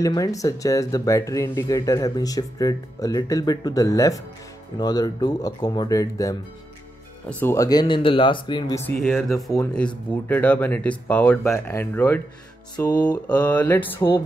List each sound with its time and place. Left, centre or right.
0.0 s speech: centre
8.9 s speech: centre
13.3 s speech: centre